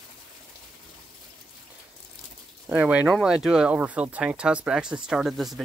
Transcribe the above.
Anyway, normally I do an overfilled tank test, but I actually started this video.